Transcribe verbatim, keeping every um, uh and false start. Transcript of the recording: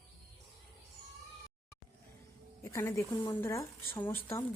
এখানে দেখুন বন্ধুরা, সমস্ত আম।